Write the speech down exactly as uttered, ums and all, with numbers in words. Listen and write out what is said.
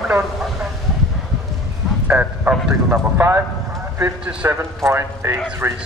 At obstacle number five, fifty-seven point eight three.